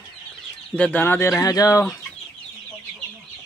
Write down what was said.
इधर दाना दे रहे हैं, जाओ।